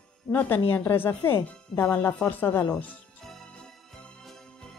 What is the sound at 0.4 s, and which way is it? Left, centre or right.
A woman's voice, left.